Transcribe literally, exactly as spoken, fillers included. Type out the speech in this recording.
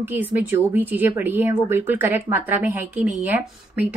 कि इसमें जो भी चीजें पड़ी हैं वो बिल्कुल करेक्ट मात्रा में है कि नहीं है। मीठा।